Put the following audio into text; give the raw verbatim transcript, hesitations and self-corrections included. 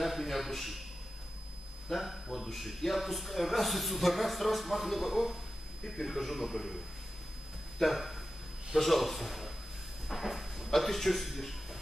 Меня душить. Да? Вот душить. Я отпускаю раз отсюда, раз, раз, мах ногой, оп, и перехожу на болевой. Так, пожалуйста. А ты что сидишь?